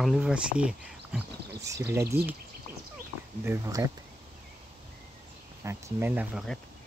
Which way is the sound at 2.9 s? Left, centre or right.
Centre.